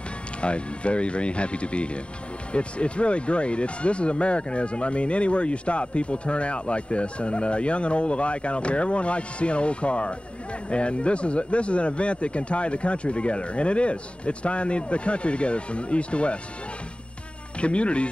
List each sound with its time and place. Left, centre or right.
0.4 s speech: left
17.6 s speech: left